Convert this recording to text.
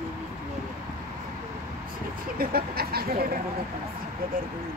Kadar değil.